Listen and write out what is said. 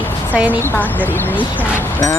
Saya Nita dari Indonesia.